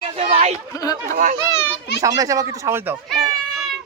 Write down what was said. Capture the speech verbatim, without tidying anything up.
তুমি সামনে এসে আমাকে একটু সাহস দাও।